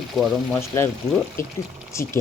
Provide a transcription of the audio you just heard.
গরম মশলার গুঁড়ো, একটু চিকেন।